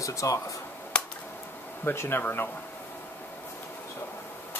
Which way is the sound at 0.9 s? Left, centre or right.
Centre.